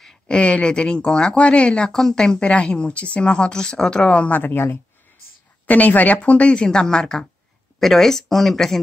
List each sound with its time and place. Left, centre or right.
0.0 s a sound: centre
0.4 s speech: centre
4.4 s a woman's voice: left
5.7 s a woman's voice: left; by 8.7 s centre